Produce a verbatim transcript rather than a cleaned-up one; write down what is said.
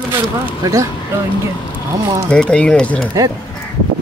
ஆமா, கையில வச்சிரு.